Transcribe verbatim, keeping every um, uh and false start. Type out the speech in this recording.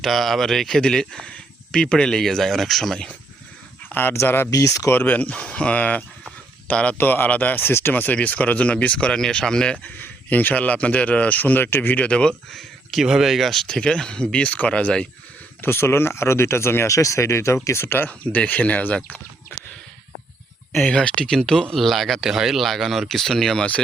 এটা আবার রেখে দিলে পিঁপড়ে লেগে যায় অনেক সময়। আর যারা বীজ করবেন তারা তো আলাদা সিস্টেম আছে বীজ করার জন্য। বীজ করা নিয়ে সামনে ইনশাআল্লাহ আপনাদের সুন্দর একটি ভিডিও দেব কিভাবে এই গাছ থেকে বীজ করা যায়। তো চলুন আরও দুইটা জমি আসে, সেই দুইটাও কিছুটা দেখে নেওয়া যাক। এই ঘাসটি কিন্তু লাগাতে হয়, লাগানোর কিছু নিয়ম আছে।